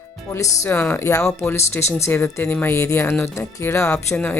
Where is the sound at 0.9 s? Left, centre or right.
Left.